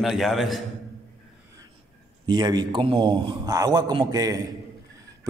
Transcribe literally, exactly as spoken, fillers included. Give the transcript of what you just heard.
Unas llaves. Y ya vi como agua, como que.